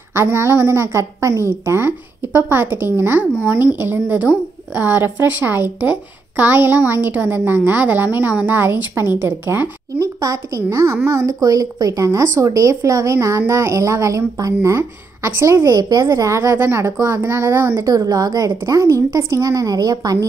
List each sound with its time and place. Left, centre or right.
0.1 s a woman's voice: right
9.9 s a woman's voice: right
15.7 s a woman's voice: right
16.1 s a woman's voice: right
16.5 s a woman's voice: right
17.7 s speech: right